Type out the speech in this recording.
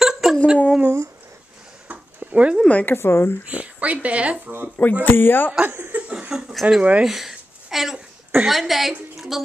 The llama. Where's the microphone? Right there. Right there. Anyway. And one day, the